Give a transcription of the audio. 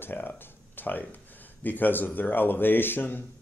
Habitat type because of their elevation.